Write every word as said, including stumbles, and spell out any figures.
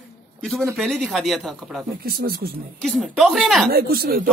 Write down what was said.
ये तो मैंने पहले ही दिखा दिया था कपड़ा तो। नहीं, किसमें कुछ नहीं, किसमें? टोकरी में। नहीं कुछ नहीं।